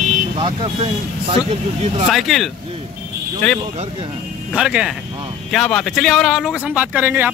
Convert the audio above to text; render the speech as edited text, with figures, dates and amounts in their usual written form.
Sudhakar Singh cycle जो जीत रहा। Cycle जी। चलिए, घर के हैं। घर के हैं। हाँ। क्या बात है। चलिए और आप लोगों से हम बात करेंगे यहाँ।